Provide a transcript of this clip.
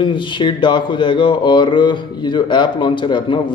Shade dark हो जाएगा और ये जो ऐप लॉन्चर है अपना।